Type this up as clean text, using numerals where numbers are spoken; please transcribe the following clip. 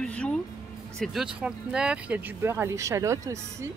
Yuzu, c'est 2,39. Il y a du beurre à l'échalote aussi.